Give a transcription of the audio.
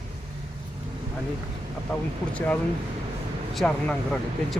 आणि आता आपण पुढचे अजून चार नांगर आले त्यांचे.